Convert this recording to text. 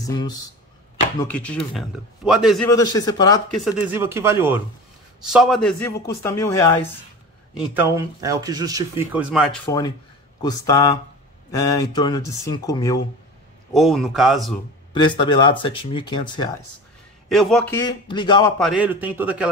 No kit de venda. O adesivo eu deixei separado porque esse adesivo aqui vale ouro. Só o adesivo custa R$ 1.000. Então é o que justifica o smartphone custar em torno de 5 mil, ou no caso, preço tabelado, R$ 7.500. Eu vou aqui ligar o aparelho, tem toda aquela